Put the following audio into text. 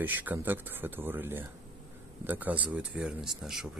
Контактов этого реле доказывает верность нашего.